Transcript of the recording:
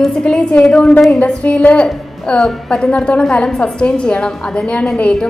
Musically ചെയ്തുകൊണ്ട് ഇൻഡസ്ട്രിയിൽ പറ്റുന്നിടത്തോളം കാലം സസ്റ്റെയിൻ ചെയ്യണം. അതുതന്നെയാണ് എന്റെ ഏറ്റവും